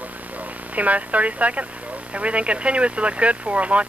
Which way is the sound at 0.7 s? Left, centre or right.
Right.